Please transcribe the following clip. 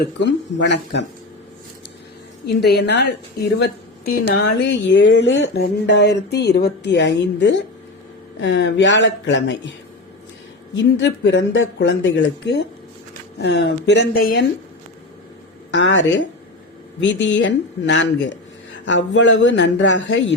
அனைவருக்கும் வணக்கம். இன்றைய நாள் 24/7/2025 வியாழக்கிழமை. இன்று பிறந்த குழந்தைகளுக்கு பிறந்த எண் 6, விதி எண் 4. அவ்வளவு நன்றாக.